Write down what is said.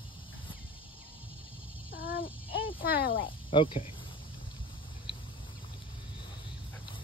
It's gone away. Okay.